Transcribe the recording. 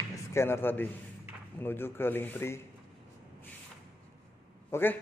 Scanner tadi menuju ke Linktree. Oke,